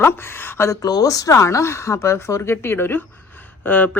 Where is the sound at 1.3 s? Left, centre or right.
Left.